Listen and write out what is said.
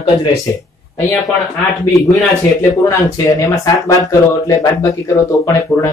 જ રહેશે. અહીંયા પણ 8 બી ગુણ્યા છે એટલે પૂર્ણાંક છે, અને એમાં 7 બાદ કરો એટલે બાદબાકી કરો તો પણ એ પૂર્ણાંક.